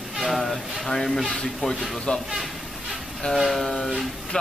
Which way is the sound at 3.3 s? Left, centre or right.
Centre.